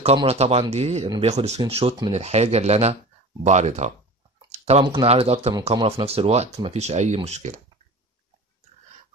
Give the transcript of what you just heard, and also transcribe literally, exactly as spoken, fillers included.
الكاميرا طبعا دي ان بياخد screenshot من الحاجة اللي أنا بعرضها. طبعا ممكن اعرض أكتر من كاميرا في نفس الوقت، مفيش اي مشكلة.